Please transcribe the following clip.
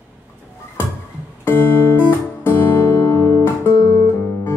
(no speech)